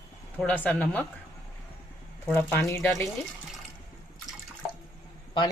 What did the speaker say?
थोड़ा सा नमक, थोड़ा पानी डालेंगे। पानी।